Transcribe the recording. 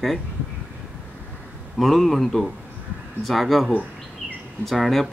काय? म्हणून म्हणतो, जागा हो, जाण्या.